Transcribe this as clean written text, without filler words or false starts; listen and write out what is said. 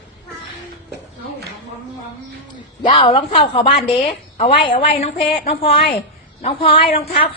อย่าเอารองเท้าเข้าบ้านเด้ เอาไว้ เอาไว้ น้องเพชร น้องพลอย น้องพลอย รองเท้า